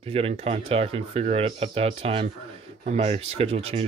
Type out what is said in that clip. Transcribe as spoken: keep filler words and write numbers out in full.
to get in contact and figure out at, at that time when my schedule changes.